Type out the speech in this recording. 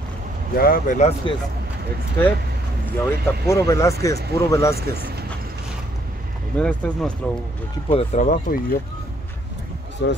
Ya Velázquez, Xtep, y ahorita puro Velázquez, puro Velázquez. Pues mira, este es nuestro equipo de trabajo y yo, pues ahora